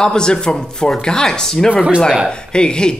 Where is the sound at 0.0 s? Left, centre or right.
Centre.